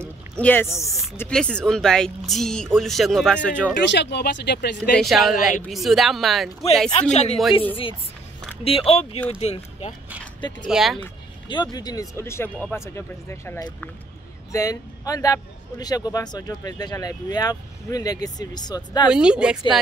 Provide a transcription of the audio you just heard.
Yes, the place is owned by the Olusegun Obasanjo. Olusegun Obasanjo Presidential Library. So that man, wait, that is actually, money. This is it. The old building, yeah. Take it from me. The old building is Olusegun Obasanjo Presidential Library. Then under Olusegun Obasanjo Presidential Library, we have Green Legacy Resort. That's we need the